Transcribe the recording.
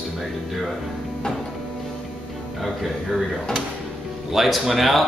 To make it do it. Okay, here we go. The lights went out.